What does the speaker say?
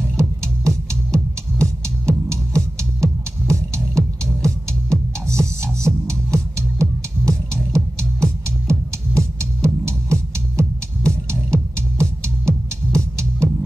(no speech)